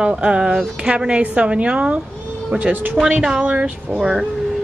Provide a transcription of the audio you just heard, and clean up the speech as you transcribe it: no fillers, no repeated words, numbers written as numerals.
Of Cabernet Sauvignon, which is $20 for